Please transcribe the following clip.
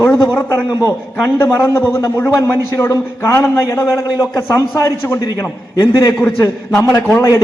തൊഴുത് പുറത്തിറങ്ങുമ്പോൾ കണ്ട് മറന്നു പോകുന്ന മുഴുവൻ മനുഷ്യരോടും കാണുന്ന ഇടവേളകളിലൊക്കെ സംസാരിച്ചു കൊണ്ടിരിക്കണം. എന്തിനെക്കുറിച്ച്? നമ്മളെ കൊള്ളയടി.